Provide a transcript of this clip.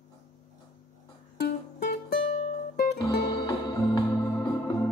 (no speech)